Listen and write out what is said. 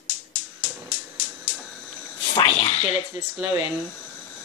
Fire! Get it to this glowing.